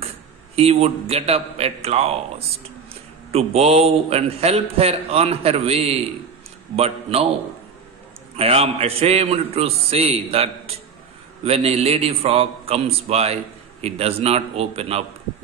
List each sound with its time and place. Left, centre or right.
0.6 s a man's voice: right
8.4 s a man's voice: right